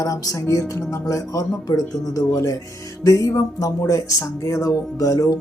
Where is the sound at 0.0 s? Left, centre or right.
Left.